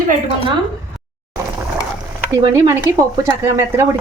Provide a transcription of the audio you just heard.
పెట్టుకుందాం. ఇవన్నీ మనకి పప్పు చక్కగా మెత్తగా.